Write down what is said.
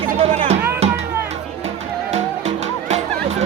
কিছু করবে না।